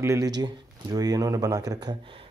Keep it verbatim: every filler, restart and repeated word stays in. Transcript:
ले लीजिए जो ये इन्होंने बना के रखा है।